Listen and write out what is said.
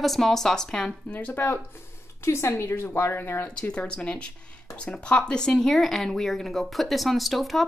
I have a small saucepan, and there's about 2 centimeters of water in there, like 2/3 of an inch. I'm just gonna pop this in here, and we are gonna go put this on the stovetop.